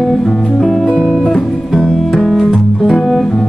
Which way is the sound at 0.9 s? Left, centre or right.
Left.